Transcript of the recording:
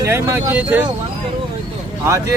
ન્યાય માંગીએ છીએ. આજે.